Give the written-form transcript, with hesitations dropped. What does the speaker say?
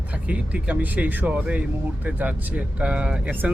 থাকি, ঠিক আমি সেই শহরে এই মুহূর্তে যাচ্ছি একটা।